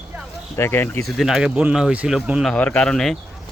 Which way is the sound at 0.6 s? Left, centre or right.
Left.